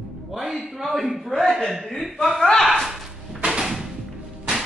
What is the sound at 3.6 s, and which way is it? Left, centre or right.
Music, centre.